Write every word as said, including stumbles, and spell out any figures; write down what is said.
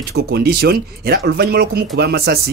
Critical condition, era oluvannyuma lw'okumukuba amasasi.